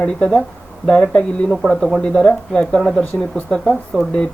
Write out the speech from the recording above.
ನಡೀತದೆ. ಡೈರೆಕ್ಟಾಗಿ ಇಲ್ಲಿನೂ ಕೂಡ ತಗೊಂಡಿದ್ದಾರೆ ವ್ಯಾಕರಣ ದರ್ಶಿನಿ ಪುಸ್ತಕ. So date.